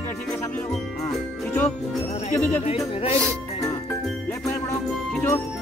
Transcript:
ठीक है, सामने देखो। हाँ, खींचो खींचो खींचो खींचो। हाँ, लेफ्ट पैर बढ़ाओ, खींचो।